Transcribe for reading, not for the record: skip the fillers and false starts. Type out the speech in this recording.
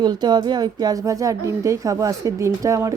চলতে হবে। ওই পেঁয়াজ ভাজা আর ডিম দিয়েই খাবো। আজকের দিনটা আমার।